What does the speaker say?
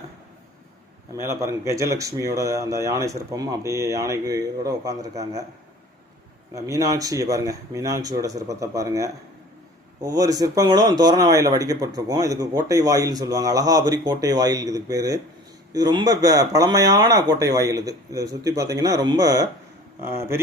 மேலே பாருங்கள், கஜலட்சுமியோட அந்த யானை சிற்பம் அப்படியே யானையோட உட்காந்துருக்காங்க. மீனாட்சியை பாருங்கள், மீனாட்சியோட சிற்பத்தை பாருங்கள். ஒவ்வொரு சிற்பங்களும் தோரண வாயில வடிக்கப்பட்டிருக்கும். இதுக்கு கோட்டை வாயில்னு சொல்லுவாங்க. அழகாபுரி கோட்டை வாயில் இதுக்கு பேர். இது ரொம்ப பழமையான கோட்டை வாயில் இது. இதை சுற்றி பார்த்தீங்கன்னா ரொம்ப பெரிய.